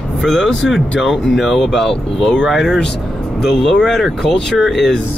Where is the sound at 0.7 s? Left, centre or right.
Centre.